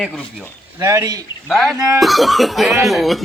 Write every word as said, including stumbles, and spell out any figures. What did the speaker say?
એક રૂપિયો. રેડી. બસ.